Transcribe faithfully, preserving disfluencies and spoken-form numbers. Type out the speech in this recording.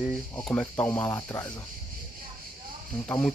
Ó como é que tá o mar lá atrás, ó. Não tá muito.